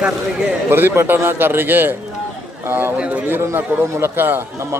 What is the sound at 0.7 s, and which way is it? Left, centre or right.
A man's voice, right.